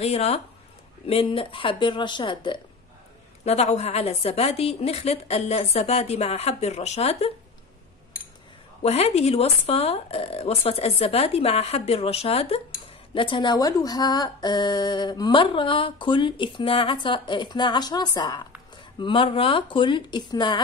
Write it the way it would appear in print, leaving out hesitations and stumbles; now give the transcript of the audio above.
صغيرة من حب الرشاد، نضعها على الزبادي، نخلط الزبادي مع حب الرشاد. وهذه الوصفة، وصفة الزبادي مع حب الرشاد، نتناولها مرة كل 12 ساعة، مرة كل 12.